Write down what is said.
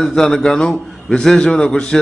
సాధించడానికి గాను విశేషమైన కృషి.